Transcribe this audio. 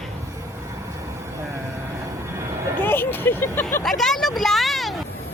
Okay. Tagalog lang!